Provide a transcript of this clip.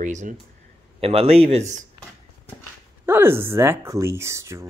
Reason. And my lever's not exactly straight.